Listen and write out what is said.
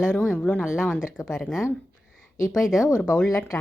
கலரும் எவ்வளோ நல்லா வந்திருக்கு பாருங்கள். இப்போ இதை ஒரு பவுலில்.